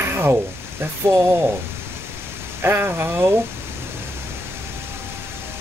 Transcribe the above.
Ow! That fall! Ow!